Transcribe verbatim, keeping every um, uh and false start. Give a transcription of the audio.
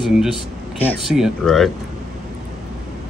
And just can't see it. Right.